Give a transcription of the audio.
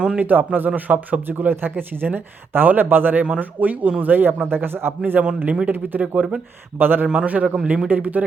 সমন্বিত আপনার জন্য সব সবজিগুলোই থাকে সিজনে, তাহলে বাজারে মানুষ ওই অনুযায়ী আপনার দেখা যাচ্ছে আপনি যেমন লিমিটের ভিতরে করবেন, বাজারের মানুষ এরকম লিমিটের ভিতরে।